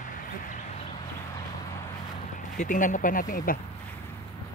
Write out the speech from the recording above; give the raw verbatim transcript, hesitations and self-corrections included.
Titingnan na pa natin iba.